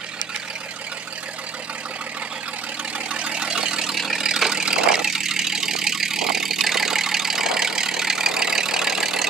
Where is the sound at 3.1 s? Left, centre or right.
Right.